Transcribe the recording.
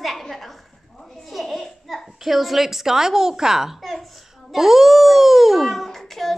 Kills Luke Skywalker. No, Ooh. Skywalker kills.